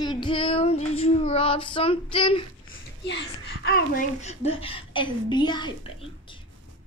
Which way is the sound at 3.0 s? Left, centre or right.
Left.